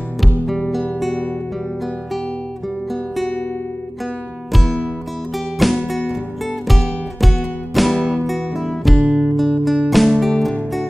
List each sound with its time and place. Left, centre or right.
0.5 s music: centre
4.5 s music: centre
9.0 s music: right
9.3 s music: centre